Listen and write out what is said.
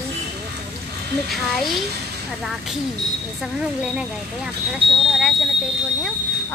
मिठाई और राखी, ये सब हम लोग लेने गए थे। यहाँ पे थोड़ा शोर हो रहा है इसलिए मैं तेज बोल रही हूँ।